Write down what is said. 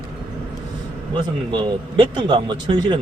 무슨 뭐 메튼강 뭐 천실에.